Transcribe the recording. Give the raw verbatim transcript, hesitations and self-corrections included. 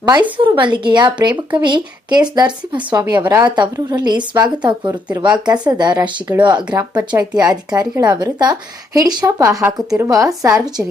ಮೈಸೂರು ಮಲ್ಲಿಗೆಯ ಪ್ರೇಮಕವಿ ಕೆಎಸ್ ನರಸಿಂಹಸ್ವಾಮಿ ಅವರ ತವರೂರಲ್ಲಿ ಸ್ವಾಗತ ಕೋರುತ್ತಿರುವ ಕಸದ ರಾಶಿಗಳು, ಗ್ರಾಮ ಪಂಚಾಯಿತಿ ಅಧಿಕಾರಿಗಳ ವಿರುದ್ಧ ಹಿಡಿಶಾಪ ಹಾಕುತ್ತಿರುವ ಸಾರ್ವಜನಿಕರು.